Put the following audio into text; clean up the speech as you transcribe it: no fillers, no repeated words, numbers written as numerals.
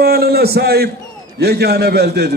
Unvanına sahip yegane beldedir.